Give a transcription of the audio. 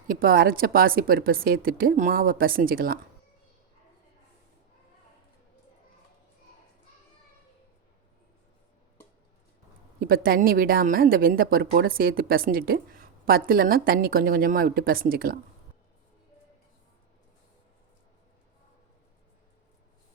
இப்போ அரைச்ச பாசிப்பருப்பை சேர்த்துட்டு மாவை பிசைஞ்சிக்கலாம். இப்போ தண்ணி விடாமல் இந்த வெந்த பருப்போடு சேர்த்து பிசைஞ்சிட்டு பத்தலைன்னா தண்ணி கொஞ்சம் கொஞ்சமாக விட்டு பிசைஞ்சிக்கலாம்.